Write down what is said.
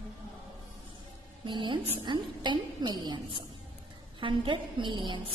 Millions and 10 millions, 100 millions.